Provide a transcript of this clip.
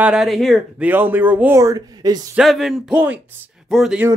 Out of here. The only reward is 7 points for the